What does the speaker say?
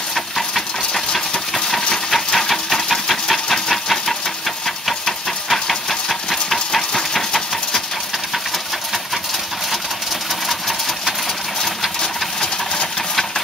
(no speech)